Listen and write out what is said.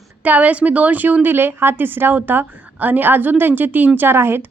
त्यावेळेस मी 2 शिवून दिले, हा तिसरा होता आणि अजून त्यांचे 3-4 आहेत.